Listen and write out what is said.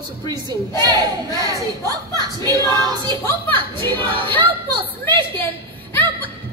To prison. Jehovah. Mímọ́. Jehovah. Mímọ́. Help us make them help.